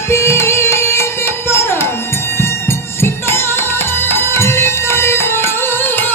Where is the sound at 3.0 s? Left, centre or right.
Left.